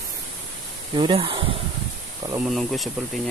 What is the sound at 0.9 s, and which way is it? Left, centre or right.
Speech, right.